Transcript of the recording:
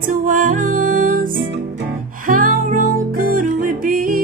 To us, how wrong could we be?